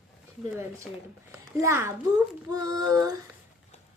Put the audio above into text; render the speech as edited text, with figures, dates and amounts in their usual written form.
Şimdi böyle çevirdim. Labubu.